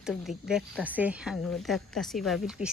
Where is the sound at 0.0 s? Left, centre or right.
Centre.